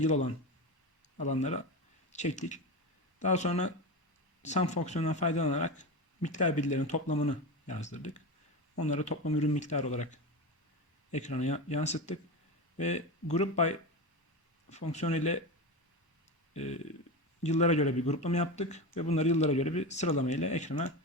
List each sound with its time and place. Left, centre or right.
0.0 s speech: centre
17.4 s speech: centre